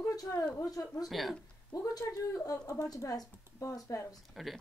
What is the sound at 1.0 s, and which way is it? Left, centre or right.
Speech, centre.